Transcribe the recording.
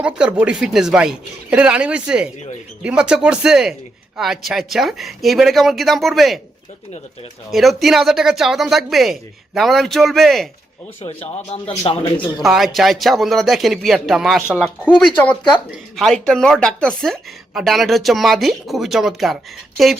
চমৎকার body fitness ভাই। এটা রানিং হয়েছে, ডিম বাচ্চা করছে। আচ্ছা আচ্ছা, এইবারে কেমন কি দাম পড়বে? 3000 টাকা চাওয়া। এটাও 3000 টাকা চাওয়া দাম থাকবে, দাম চলবে? অবশ্যই চাওয়া দাম দামাদামি চলবে। আচ্ছা আচ্ছা বন্ধুরা দেখেন পিয়ারটা মাশাআল্লাহ খুবই চমৎকার। হাড়িটা নর ডাকতেছে আর ডানাটা হচ্ছে মাদি, খুবই চমৎকার। এই।